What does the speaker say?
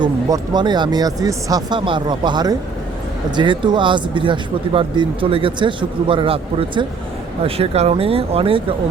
বর্তমানে আমি আছি সাফা মারওয়া পাহাড়ে। যেহেতু আজ বৃহস্পতিবার দিন চলে গেছে, শুক্রবারে রাত পড়েছে, সে কারণে অনেক।